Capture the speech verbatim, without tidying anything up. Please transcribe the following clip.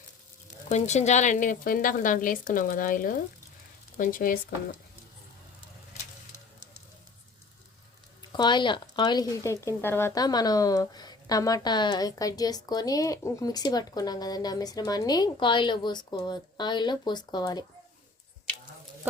కొంచెం చాలండి, ఇందాక దాంట్లో వేసుకున్నాం కదా ఆయిల్, కొంచెం వేసుకుందాం. Oil oil heat ఎక్కిన తర్వాత మనం టమాటా కట్ చేసుకొని మిక్సీ పట్టుకున్నాం కదండి, ఆ మిశ్రమాన్ని ఆయిల్లో పోసుకో ఆయిల్లో పోసుకోవాలి.